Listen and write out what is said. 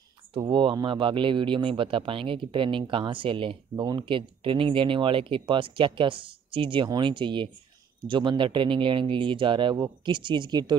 तो वो हम अब अगले वीडियो में ही बता पाएंगे कि ट्रेनिंग कहाँ से लें, उनके ट्रेनिंग देने वाले के पास क्या क्या चीज़ें होनी चाहिए, जो बंदा ट्रेनिंग लेने के लिए जा रहा है वो किस चीज़ की तो।